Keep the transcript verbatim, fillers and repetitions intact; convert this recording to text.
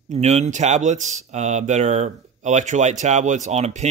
Nuun tablets uh, that are electrolyte tablets on a pin.